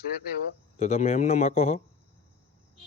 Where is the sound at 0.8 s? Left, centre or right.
Centre.